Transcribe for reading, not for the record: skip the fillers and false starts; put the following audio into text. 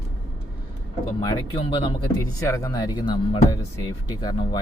അപ്പോൾ മഴയ്ക്ക് മുമ്പ് നമുക്ക് തിരിച്ചിറങ്ങുന്നതായിരിക്കും നമ്മുടെ ഒരു സേഫ്റ്റി. കാരണം